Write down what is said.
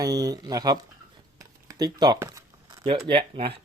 นะครับ TikTok เยอะแยะนะ